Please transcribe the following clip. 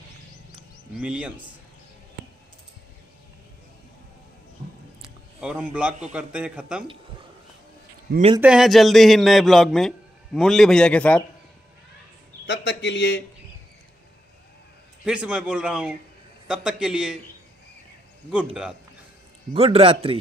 Millions. और हम blog को करते हैं ख़त्म। मिलते हैं जल्दी ही नए ब्लॉग में मुरली भैया के साथ। तब तक के लिए फिर से मैं बोल रहा हूँ, तब तक के लिए गुड रात। गुड रात्रि।